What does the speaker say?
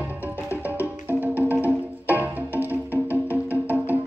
(no speech)